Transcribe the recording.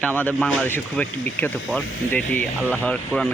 এটা আমাদের বাংলাদেশে খুব একটি বিখ্যাত ফল, যেটি আল্লাহর কোরআন।